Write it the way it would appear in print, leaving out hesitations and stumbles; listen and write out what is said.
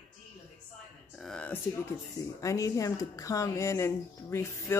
Let's see if you can see. I need him to come in and refill.